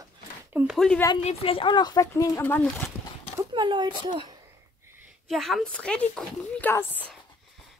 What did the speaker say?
Den Pulli werden die vielleicht auch noch wegnehmen. Oh Mann, guckt mal, Leute. Wir haben Freddy Krügers.